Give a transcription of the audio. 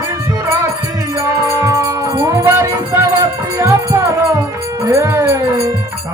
सुरतिया। कुंवरी सवतिया पर ए।